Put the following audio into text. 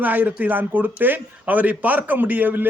நான் கொடுத்தேன், அவரை பார்க்க முடியவில்லை.